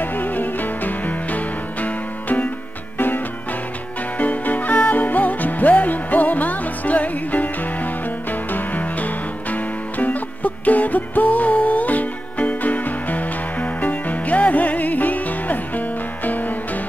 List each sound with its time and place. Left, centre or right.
0.0 s music: left
4.2 s music: left